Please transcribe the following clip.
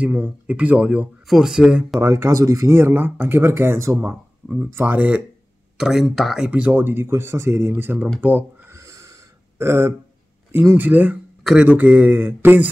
Episodio, forse sarà il caso di finirla, anche perché, insomma, fare 30 episodi di questa serie mi sembra un po' inutile. Credo che penserò.